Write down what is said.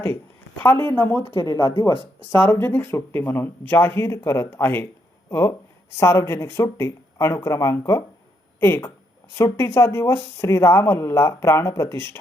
खाली नमूद केलेला दिवस सार्वजनिक सुट्टी म्हणून जाहीर करत आहे. अ. सार्वजनिक सुट्टी अनुक्रमांक 1. सुट्टीचा दिवस श्रीरामलला प्राणप्रतिष्ठा.